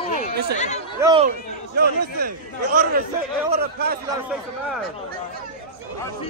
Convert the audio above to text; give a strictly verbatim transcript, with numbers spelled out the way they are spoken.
Yo, yo, listen. In order to say, in order to pass, you gotta say some ass.